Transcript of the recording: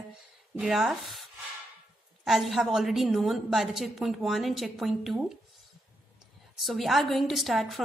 graph, as you have already known by the checkpoint 1 and checkpoint 2. So we are going to start from